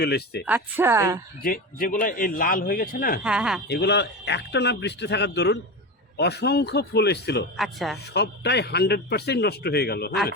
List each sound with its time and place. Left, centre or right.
0.0 s speech: left
0.4 s a woman's voice: centre
1.4 s speech: left
3.2 s speech: centre
3.7 s speech: left
7.5 s speech: centre
8.1 s speech: left